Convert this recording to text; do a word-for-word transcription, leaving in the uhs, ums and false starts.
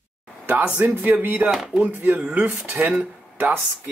Da sind wir wieder und wir lüften das